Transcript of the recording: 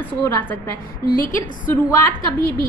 Score आ सकता है, लेकिन शुरुआत कभी भी।